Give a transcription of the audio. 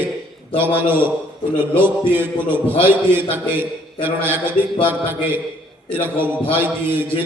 দমানো, কোনো লোভ দিয়ে, কোনো ভয় দিয়ে তাকে, কেননা একাধিকবার তাকে এরকম ভয় দিয়ে জেলে।